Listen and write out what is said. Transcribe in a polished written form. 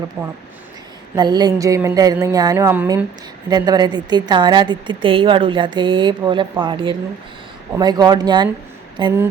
പോകണം. നല്ല എൻജോയ്മെന്റ് ആയിരുന്നു. ഞാനും അമ്മയും മറ്റേ എന്താ പറയുക, തിത്തി താനാ തിത്തി തേയ് പാടില്ല, അതേപോലെ പാടിയായിരുന്നു. ഓ my God, ഞാൻ.